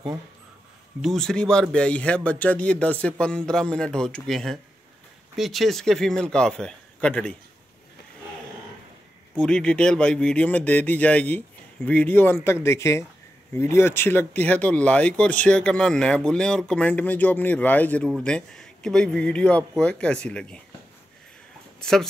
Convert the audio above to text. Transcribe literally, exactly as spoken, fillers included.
दूसरी बार ब्याई है, बच्चा दिए दस से पंद्रह मिनट हो चुके हैं। पीछे इसके फीमेल काफ है कटड़ी। पूरी डिटेल भाई वीडियो में दे दी जाएगी, वीडियो अंत तक देखें। वीडियो अच्छी लगती है तो लाइक और शेयर करना न भूलें और कमेंट में जो अपनी राय ज़रूर दें कि भाई वीडियो आपको है कैसी लगी। सब।